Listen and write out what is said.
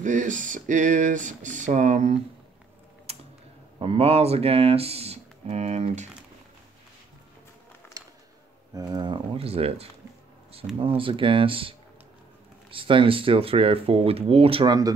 This is some Ohmasa gas and what is it? Some Ohmasa gas, stainless steel 304 with water under.